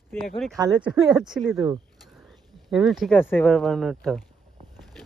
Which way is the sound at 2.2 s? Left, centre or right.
Centre.